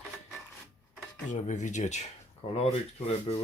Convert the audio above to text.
Żeby widzieć kolory, które były.